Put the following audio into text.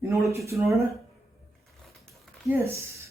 ಇನ್ನು ಒಳಗೆ ಚುಚ್ಚು ನೋಡೋಣ. ಎಸ್.